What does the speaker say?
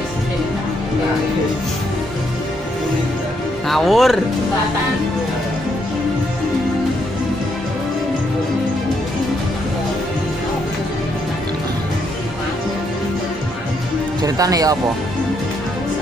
Ngawur. Ceritanya ya apa?